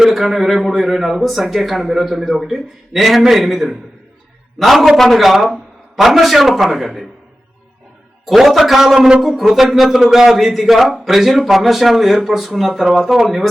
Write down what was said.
కాండం 23:24, సంఖ్యాకాండం 29:1, నెహెమ్యా 8:2. నాలుగో పండుగ పర్ణశాల పండుగ అండి. కోత కాలములకు కృతజ్ఞతలుగా రీతిగా ప్రజలు పర్ణశాలలు ఏర్పరచుకున్న తర్వాత వాళ్ళు.